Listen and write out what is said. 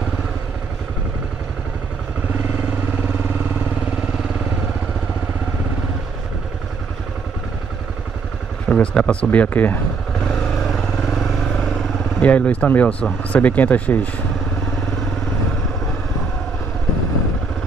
Deixa eu ver se dá pra subir aqui. E aí, Luiz Tamioso, CB500X.